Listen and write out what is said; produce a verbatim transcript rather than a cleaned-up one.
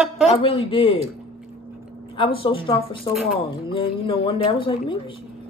I really did. I was so strong for so long. And then, you know, one day I was like, maybe.